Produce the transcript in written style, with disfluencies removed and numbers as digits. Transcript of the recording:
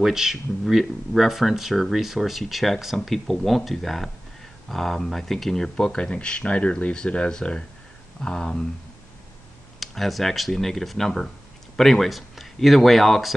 Which reference or resource you check. Some people won't do that. I think in your book, I think Schneider leaves it as actually a negative number. But anyways, either way, I'll accept.